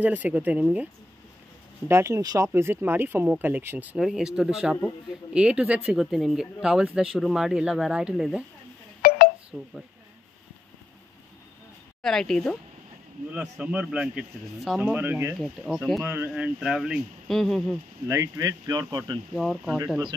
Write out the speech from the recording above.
ಎಲ್ಲ ಸಿಗುತ್ತೆ ನಿಮಗೆ. ಡೈರೆಕ್ಟ್ಲಿ ನೀವು ಶಾಪ್ ವಿಸಿಟ್ ಮಾಡಿ for more collections. ನೋಡಿ, ಎಷ್ಟು ದೊಡ್ಡ shop, A to Z ಸಿಗುತ್ತೆ ನಿಮಗೆ. ಟಾವೆಲ್ಸ್ದ ಶುರು ಮಾಡಿ ಎಲ್ಲ ವೆರೈಟಿಲಿದೆ. ಸೂಪರ್ ವೆರೈಟಿ ಇದು. ಇವೆಲ್ಲ ಸಮ್ಮರ್ ಬ್ಲಾಂಕೆಟ್ಸ್ ಇದೆ. Summer ಸಮ್ಮರ್ಗೆ. Blanket, okay. Summer and travelling. Hmm hmm hmm Light weight, pure cotton. Pure cotton.